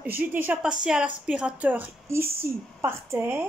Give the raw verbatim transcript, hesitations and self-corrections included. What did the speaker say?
J'ai déjà passé à l'aspirateur ici par terre.